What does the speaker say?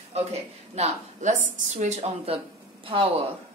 Okay, now let's switch on the power.